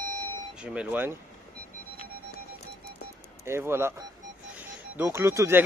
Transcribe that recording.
Je m'éloigne. Et voilà. Donc l'autodiagnostic.